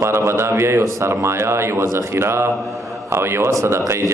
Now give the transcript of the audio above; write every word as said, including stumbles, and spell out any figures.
لپاره به دا بیا یو سرمایه، یو ذخیره او یو صدقه.